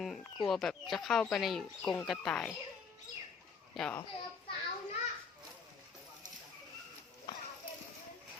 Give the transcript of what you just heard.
กลัวแบบจะเข้าไปในกรงกระต่าย เดี๋ยว